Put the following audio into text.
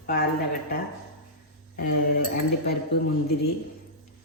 പാലിന്റെ കട്ട, അണ്ടിപ്പരിപ്പ്, മുന്തിരി.